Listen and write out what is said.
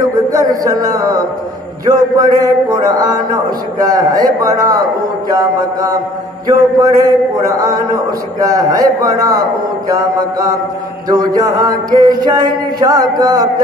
कर सलाम। जो पढ़े कुरान उसका है बड़ा ऊंचा मकाम, जो पढ़े कुरान उसका है बड़ा ऊंचा मकाम। दो जहां के शहंशाह का।